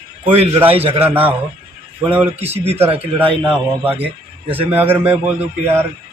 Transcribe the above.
कोई लड़ाई झगड़ा ना हो, बोले किसी भी तरह की लड़ाई ना हो अब आगे। जैसे मैं अगर मैं बोल दूँ कि यार।